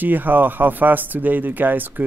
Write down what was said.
See how fast today the guys